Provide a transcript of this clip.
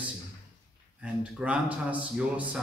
And grant us your